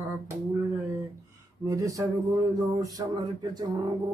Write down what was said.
फूल रहे। मेरे सब गुण दोष समर्पित हों।